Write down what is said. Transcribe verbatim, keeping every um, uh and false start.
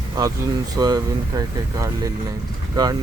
अजून सोयाबीन काय काय काढलेली नाहीत. काढ.